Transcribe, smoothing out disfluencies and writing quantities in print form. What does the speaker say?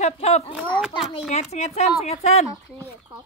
ឈប់ឈប់ស្ងាត់ស្ងាត់សិនស្ងាត់សិន។